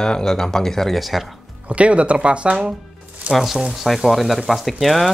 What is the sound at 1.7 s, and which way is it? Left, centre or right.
Speech, right.